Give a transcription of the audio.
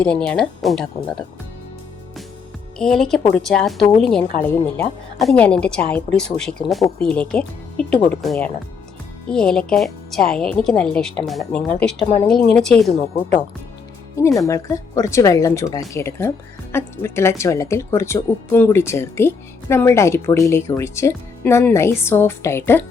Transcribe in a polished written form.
തന്നെയാണ് ഉണ്ടാക്കുന്നത്. ഏലക്ക പൊടിച്ച ആ തോല് ഞാൻ കളയുന്നില്ല. അത് ഞാൻ എന്റെ ചായപ്പൊടി സൂക്ഷിക്കുന്ന കുപ്പിയിലേക്ക് ഇട്ട് കൊടുക്കുകയാണ്. ഈ ഏലക്ക ചായ എനിക്ക് നല്ല ഇഷ്ടമാണ്. നിങ്ങൾക്ക് ഇഷ്ടമാണെങ്കിൽ ഇങ്ങനെ ചെയ്തു നോക്കൂ കേട്ടോ. ഇനി നമ്മൾക്ക് കുറച്ച് വെള്ളം ചൂടാക്കിയെടുക്കാം. ആ തിളച്ച വെള്ളത്തിൽ കുറച്ച് ഉപ്പും കൂടി ചേർത്തി നമ്മളുടെ അരിപ്പൊടിയിലേക്ക് ഒഴിച്ച് നന്നായി സോഫ്റ്റായിട്ട്